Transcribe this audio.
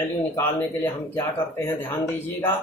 Value निकालने के लिए हम क्या करते हैं, ध्यान दीजिएगा।